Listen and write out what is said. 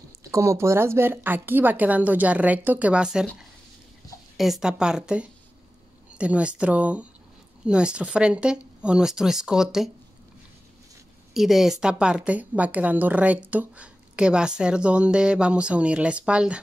Como podrás ver, aquí va quedando ya recto, que va a ser esta parte de nuestro frente o nuestro escote, y de esta parte va quedando recto, que va a ser donde vamos a unir la espalda.